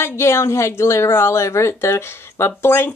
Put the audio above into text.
Gown had glitter all over it. My blanket.